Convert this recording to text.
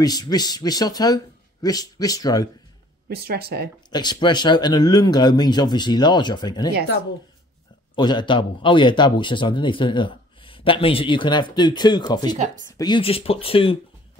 Risotto? Ristro. Ristretto. Espresso, and a lungo means obviously large, I think, isn't it? Yes. Double. Or is that a double? Oh, yeah, double. It says underneath, doesn't it? That means that you can do two coffees. Two cups. But you just put two.